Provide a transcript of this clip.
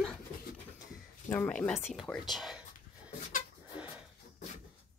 Nor my messy porch.